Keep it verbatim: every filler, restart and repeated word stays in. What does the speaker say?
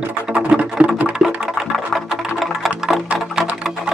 (no speech)